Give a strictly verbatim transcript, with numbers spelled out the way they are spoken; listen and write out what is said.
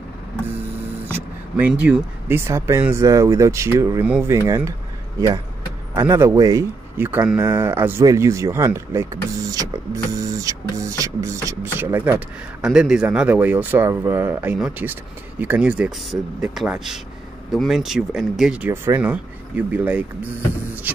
Mind you, this happens uh, without you removing. And yeah, another way you can uh, as well use your hand, like like that. And then there's another way also I've, uh, I noticed you can use the, the clutch. The moment you've engaged your freno, you'll be like.